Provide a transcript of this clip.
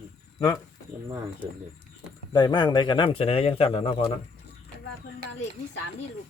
เนาะ มันมากสุดเลย ได้มากได้ก็นำเสนอยังซั่นแหล้วเนาะพ่อเนาะ แต่ว่าเพิ่นว่าเลขมีสามนี่ลูก